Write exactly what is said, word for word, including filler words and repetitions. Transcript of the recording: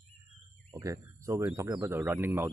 Okay, so when talking about the running mountain.